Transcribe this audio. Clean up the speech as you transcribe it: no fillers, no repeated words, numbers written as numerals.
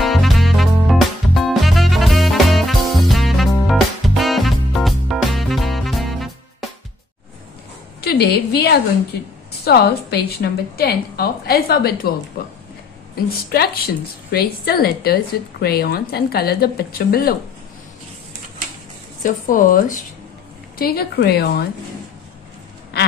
Today we are going to solve page number 10 of Alphabet Workbook. Instructions: trace the letters with crayons and color the picture below. So first, take a crayon.